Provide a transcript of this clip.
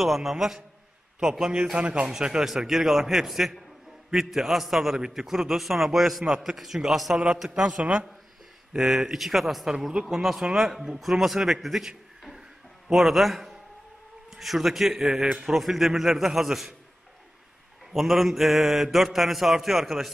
Olandan var. Toplam 7 tane kalmış arkadaşlar. Geri kalan hepsi bitti. Astarları bitti. Kurudu. Sonra boyasını attık. Çünkü astarları attıktan sonra iki kat astar vurduk. Ondan sonra bu kurumasını bekledik. Bu arada şuradaki profil demirleri de hazır. Onların 4 tanesi artıyor arkadaşlar.